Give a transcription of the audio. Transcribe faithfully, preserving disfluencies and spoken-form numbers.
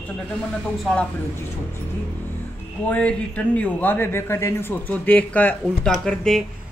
तो बेबे मैंने तो उसाला परोजी सोची थी, कोई रिटर्न नहीं होगा बेबे, कदे नहीं सोचो देख कर उल्टा कर दे।